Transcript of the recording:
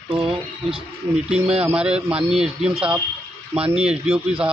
तो इस मीटिंग में हमारे माननीय SDM साहब, माननीय SDOP साहब।